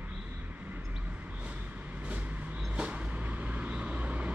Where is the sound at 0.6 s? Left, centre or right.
Right.